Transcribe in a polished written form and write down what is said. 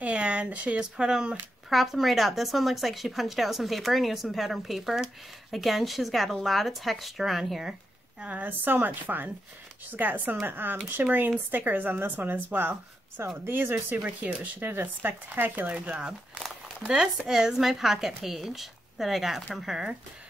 And she just put them, propped them right up. This one looks like she punched out some paper and used some pattern paper. Again, she's got a lot of texture on here. So much fun. She's got some shimmering stickers on this one as well. So these are super cute. She did a spectacular job. This is my pocket page that I got from her.